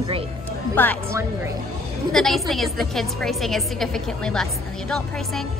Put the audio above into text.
Great. But one grape. The nice thing is the kids' pricing is significantly less than the adult pricing.